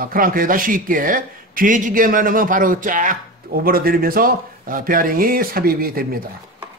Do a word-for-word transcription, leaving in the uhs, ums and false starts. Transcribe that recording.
크랑크에다 쉽게 죄지게만 하면 바로 쫙 오버러들이면서 베어링이 삽입이 됩니다.